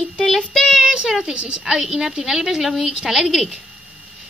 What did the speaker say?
Οι τελευταίες ερωτήσεις είναι από την Έλεπες Love Me και τα Lady Greek.